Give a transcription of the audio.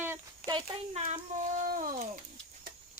ไก่ใต้น้ำ